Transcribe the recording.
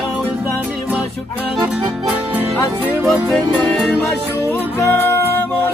Está me machucando, assim você me machuca.